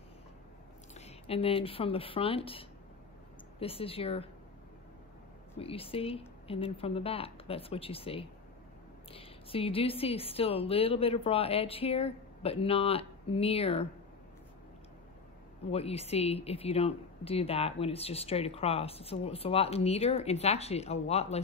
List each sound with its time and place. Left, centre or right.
0.9 s speech: centre
5.6 s speech: centre
15.7 s speech: centre